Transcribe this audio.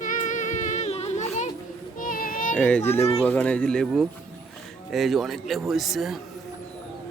এই যে লেবু বাগান, এই যে লেবু, এই যে অনেক লেবু হয়েছে।